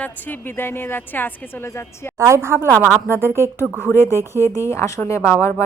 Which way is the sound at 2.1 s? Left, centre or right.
Right.